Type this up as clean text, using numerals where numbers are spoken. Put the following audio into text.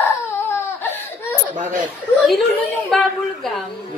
Bakit? Nilulun yung bubble gum.